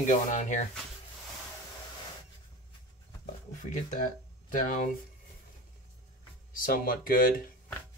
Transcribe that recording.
Going on here. But if we get that down somewhat good.